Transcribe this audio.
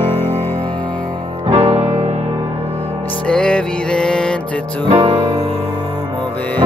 Es evidente tu mover.